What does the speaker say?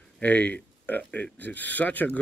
It's such a